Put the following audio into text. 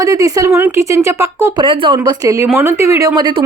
मध्ये दिसेल म्हणून किचनच्या पाक कोपऱ्यात जाऊन बसलेली, म्हणून ती व्हिडिओमध्ये.